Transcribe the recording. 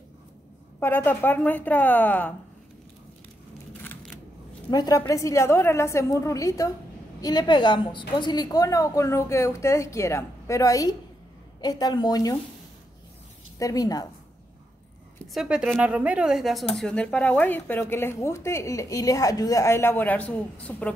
Para tapar nuestra presilladora le hacemos un rulito y le pegamos con silicona o con lo que ustedes quieran. Pero ahí está el moño terminado. Soy Petrona Romero desde Asunción del Paraguay. Espero que les guste y les ayude a elaborar su propio.